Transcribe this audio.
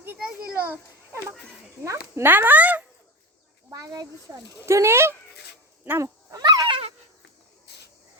দিতেছিল না। নামা। বাজার দিছন। টুনি, নামো।